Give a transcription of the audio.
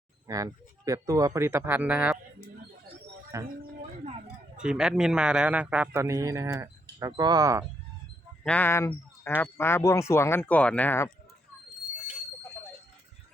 งานเปรียบตัวผลิตภัณฑ์นะครับ อ่ะ ทีมแอดมินมาแล้วนะครับ ตอนนี้นะฮะแล้วก็ งานนะครับมาบวงสรวงกันก่อนนะครับ